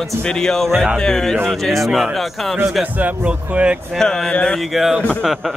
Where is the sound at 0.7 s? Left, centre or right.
Centre.